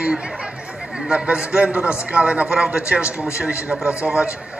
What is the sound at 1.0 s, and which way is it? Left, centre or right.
A man's voice, centre.